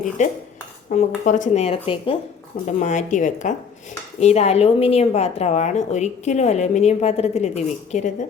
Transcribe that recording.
വേണ്ടിയിട്ട് നമുക്ക് കുറച്ച് നേരത്തേക്ക് കൊണ്ട് മാറ്റി വെക്കാം. ഇത് അലൂമിനിയം പാത്രമാണ്. ഒരിക്കലും അലൂമിനിയം പാത്രത്തിൽ ഇത് വെക്കരുത്.